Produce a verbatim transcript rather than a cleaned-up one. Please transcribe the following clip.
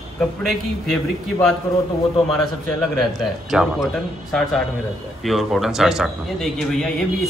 कपड़े की फैब्रिक की बात करो तो वो तो हमारा सबसे अलग रहता है। क्या बात है। कॉटन साठ साठ में रहता है। प्योर कॉटन साठ साठ में। ये देखिए भैया, ये भी।